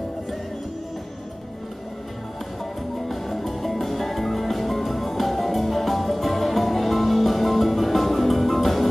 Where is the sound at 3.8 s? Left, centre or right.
Centre.